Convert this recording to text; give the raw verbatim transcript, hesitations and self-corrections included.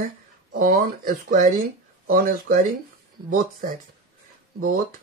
On squaring on squaring both sides, both.